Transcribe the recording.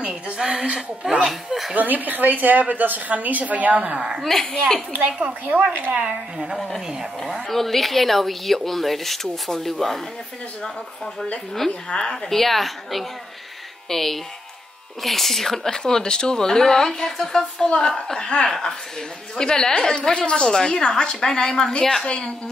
Niet, dat is wel niet zo'n goed plan. Je wil niet op je geweten hebben dat ze gaan niezen van jouw haar. Nee. Ja, dat lijkt me ook heel erg raar. Ja, dat moeten we niet hebben hoor. Wat lig jij nou weer hier onder de stoel van Luan? En dan vinden ze dan ook gewoon zo lekker al die haren. Ja. Nee. Kijk, ze zit hier gewoon echt onder de stoel van Luan. Maar hij krijgt ook wel volle haren achterin. Jawel hè, het wordt wat voller. Hier, dan had je bijna helemaal niks, geen